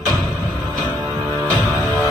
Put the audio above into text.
(no speech)